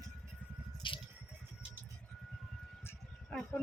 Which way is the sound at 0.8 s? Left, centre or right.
Left.